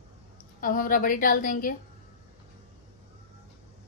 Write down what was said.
अब हम रबड़ी डाल देंगे।